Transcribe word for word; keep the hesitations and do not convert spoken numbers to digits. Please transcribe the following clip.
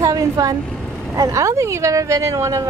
Having fun. And I don't think you've ever been in one of